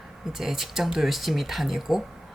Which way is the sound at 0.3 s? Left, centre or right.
Centre.